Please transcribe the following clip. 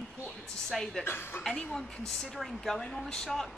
Important to say that anyone considering going on a shark